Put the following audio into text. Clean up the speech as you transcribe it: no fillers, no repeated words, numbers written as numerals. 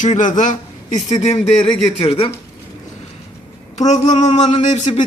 Tuşuyla da istediğim değere getirdim. Programlamanın hepsi.